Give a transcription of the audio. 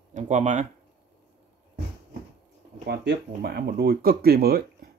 Em qua mã. Em qua tiếp một mã, một đôi cực kỳ mới.